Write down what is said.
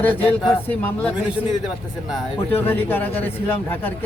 Jail খাটছি, মামলা খাইছি, দিতে পারতেছেন না। পটুয়াখালী কারাগারে ছিলাম, ঢাকার।